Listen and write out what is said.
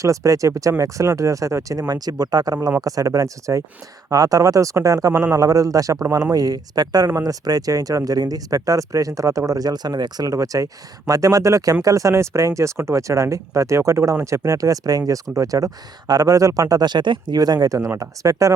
Spray చేయించాం. Excellent results అయితే వచ్చింది. మంచి బుట్టాకారంలో మొక్క సైడ్ బ్రాంచెస్ వచ్చాయి. ఆ తర్వాత చూసుకుంటే కనుక మనం 40 రోజుల దశ అప్పుడు మనము ఈ స్పెక్టర్ అనే మందుని స్ప్రే చేయించడం జరిగింది. స్పెక్టర్ స్ప్రే చేసిన తర్వాత కూడా రిజల్ట్స్ అనేది ఎక్సలెంట్గా వచ్చాయి. మధ్య మధ్యలో కెమికల్స్ అనేవి స్ప్రేయింగ్ చేసుకుంటూ వచ్చాడండి. ప్రతి ఒక్కటి కూడా మనం చెప్పినట్లుగా స్ప్రేయింగ్ చేసుకుంటూ వచ్చాడు. 60 రోజుల పంట దశ అయితే ఈ విధంగా అయితే ఉందన్నమాట. స్పెక్టర్.